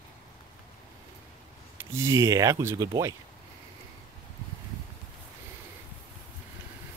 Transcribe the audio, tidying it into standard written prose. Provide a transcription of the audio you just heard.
Yeah, who's a good boy?